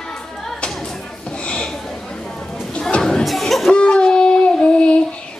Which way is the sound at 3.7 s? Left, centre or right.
Centre.